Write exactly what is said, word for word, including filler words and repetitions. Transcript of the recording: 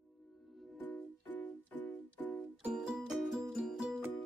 (no speech)